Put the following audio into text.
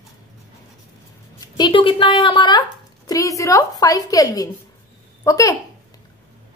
T2 कितना है हमारा? 305 kelvin. Okay.